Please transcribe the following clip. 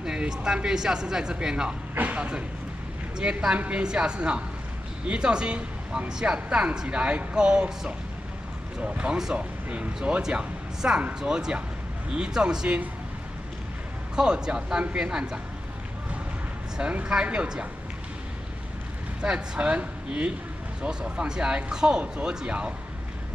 单边下势在这边哈，到这里接单边下势哈，移重心往下荡起来，勾手，左拱手，顶左脚，上左脚，移重心，扣脚单边按掌，沉开右脚，再沉移，左手放下来，扣左脚。